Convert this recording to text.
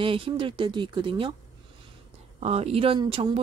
힘들 때도 있거든요. 이런 정보.